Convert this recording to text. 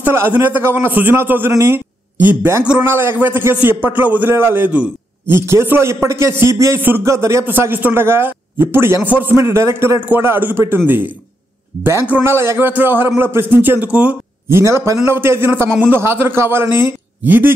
సంస్థల అధినేతగా ఉన్న సుజనా చౌదరిని ఈ బ్యాంకు రుణాల ఎగవేత కేసు ఇప్పట్లో వదిలేలా లేదు. ఈ కేసులో ఇప్పటికే సిబిఐ చురుగ్గా దర్యాప్తు సాగిస్తుండగా ఇప్పుడు ఎన్ఫోర్స్మెంట్ డైరెక్టరేట్ కూడా అడుగుపెట్టింది. బ్యాంకు రుణాల ఎగవేత వ్యవహారంలో ప్రశ్నించేందుకు ఈ నెల 12వ తేదీన తమ ముందు హాజరు కావాలని ఈడీ